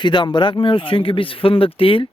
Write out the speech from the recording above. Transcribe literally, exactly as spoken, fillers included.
Fidan bırakmıyoruz. Çünkü biz fındık değil.